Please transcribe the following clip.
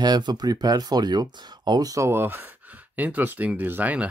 Have prepared for you also a interesting design.